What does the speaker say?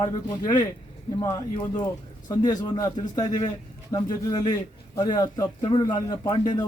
ಮಾಡಬೇಕು ಅಂತ ಹೇಳಿ ನಿಮ್ಮ ಈ ಒಂದು ಸಂದೇಶವನ್ನು ತಿಳಿಸ್ತಾ ಇದ್ದೇವೆ. ನಮ್ಮ ಜೊತೆಯಲ್ಲಿ ಅದೇ ತಮಿಳುನಾಡಿನ ಪಾಂಡ್ಯನ.